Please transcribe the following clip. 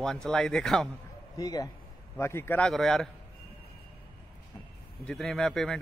भगवान चलाई दे काम, ठीक है। बाकी करा करो यार, जितनी मैं पेमेंट।